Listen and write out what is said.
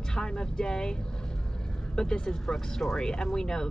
Time of day, but this is Brooke's story, and we know.